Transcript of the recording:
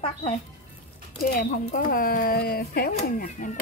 Tắt thôi chứ em không có khéo nha, em.